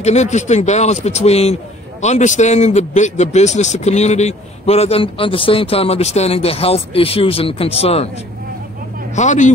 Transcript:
An interesting balance between understanding the business, the community, but at the same time understanding the health issues and concerns. How do you